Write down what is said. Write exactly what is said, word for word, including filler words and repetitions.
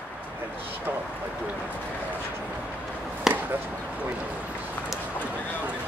And start by doing it last year. That's my point.